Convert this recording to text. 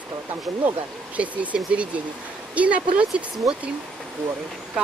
Там же много, 6 или 7 заведений. И напротив смотрим горы.